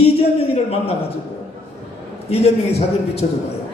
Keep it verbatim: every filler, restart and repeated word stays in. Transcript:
이재명이를 만나가지고 이재명이 사진 비춰줘봐요.